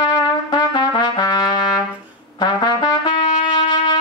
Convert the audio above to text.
(no speech)